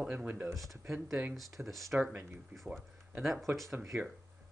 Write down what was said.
In Windows to pin things to the start menu before, and that puts them here.